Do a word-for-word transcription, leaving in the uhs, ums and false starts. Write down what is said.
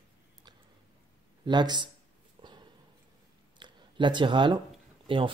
L'axe latéral et enfin.